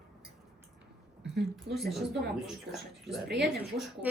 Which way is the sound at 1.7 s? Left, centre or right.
Centre.